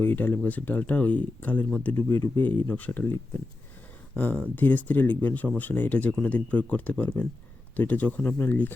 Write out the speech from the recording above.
ওই ডালিম গাছের ডালটা ওই কালের মধ্যে ডুবিয়ে ডুবিয়ে এই নকশাটা লিখবেন। ধীরে স্থিরে লিখবেন, সমস্যা নেই, এটা যে কোনো দিন প্রয়োগ করতে পারবেন। তো এটা যখন আপনার লেখা।